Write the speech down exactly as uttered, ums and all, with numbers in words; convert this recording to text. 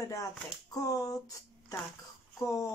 Dáte kód, tak kód.